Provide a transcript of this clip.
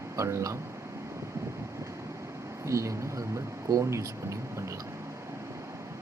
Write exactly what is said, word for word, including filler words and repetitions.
பண்ணலாம். இல்லைன்னா அது மாதிரி கோன் யூஸ் பண்ணியும் பண்ணலாம்.